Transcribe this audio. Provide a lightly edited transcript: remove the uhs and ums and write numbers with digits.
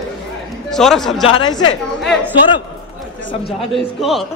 सौरभ समझा रहा है इसे, सौरभ समझा दे इसको।